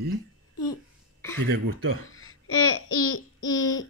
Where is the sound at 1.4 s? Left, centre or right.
Right.